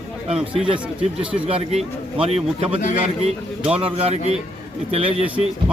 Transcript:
Chief justice గారికి మరియు ముఖ్యమంత్రి గారికి, గవర్నర్ గారికి తెలియజేసి.